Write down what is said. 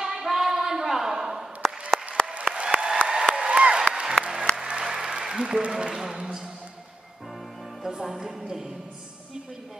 Rattle and roll. You broke my heart, 'cause I couldn't dance. You couldn't dance.